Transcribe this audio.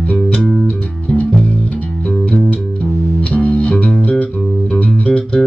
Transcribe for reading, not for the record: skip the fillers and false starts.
(no speech)